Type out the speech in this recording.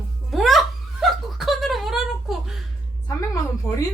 뭐야? 국한으로 몰아놓고 300만 원 버린.